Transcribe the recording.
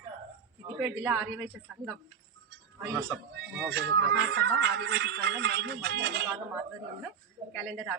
సిద్దిపేట జిల్లా ఆర్యవైశ్య సంఘం మహాసభ, ఆర్యవైశ్య సంఘం మరియు మహిళా విభాగం ఆధ్వర్యంలో క్యాలెండర్.